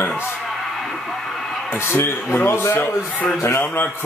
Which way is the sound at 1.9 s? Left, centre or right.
Left.